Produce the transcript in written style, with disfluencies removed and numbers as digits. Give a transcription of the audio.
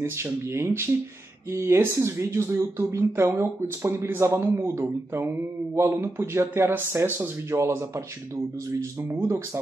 Neste ambiente. E esses vídeos do YouTube, então, eu disponibilizava no Moodle. Então, o aluno podia ter acesso às videoaulas a partir dos vídeos do Moodle, que estavam